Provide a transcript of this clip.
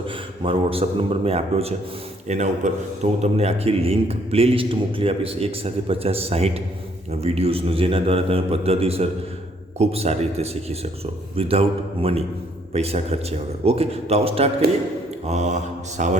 મારો WhatsApp number મેં આપ્યો છે એના ઉપર, તો હું તમને આખી લિંક, પ્લેલિસ્ટ મોકલી આપીશ એક સાથે 50-60 વિડીયોઝનું, જેના દ્વારા તમે પદ્ધતિસર ખૂબ સારી રીતે શીખી શકશો વિધાઉટ મની, પૈસા ખર્ચ્યા વગર. ઓકે, તો આવો સ્ટાર્ટ કરીએ. સાવન.